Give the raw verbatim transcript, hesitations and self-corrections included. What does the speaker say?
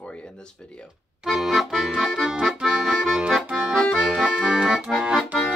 For you in this video.